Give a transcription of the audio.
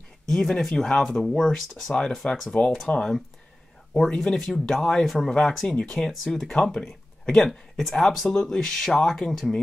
Even if you have the worst side effects of all time, or even if you die from a vaccine, you can't sue the company. Again, it's absolutely shocking to me.